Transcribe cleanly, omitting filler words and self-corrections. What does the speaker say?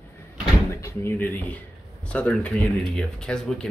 In the community, southern community of Keswick,